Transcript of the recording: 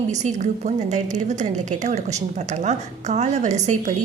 PC group 1 2022 கேட்ட ஒரு question பார்த்தலாம். கால வரிசைப்படி.